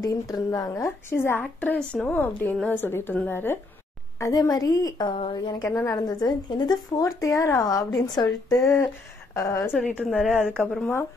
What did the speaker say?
அப்படின்ட்டு இருந்தாங்க. ஷீஸ் ஆக்ட்ரஸ்னோ அப்படின்னு சொல்லிட்டு இருந்தார். அதே மாதிரி எனக்கு என்ன நடந்தது, என்னது ஃபோர்த் இயரா அப்படின்னு சொல்லிட்டு இருந்தார். அதுக்கப்புறமா.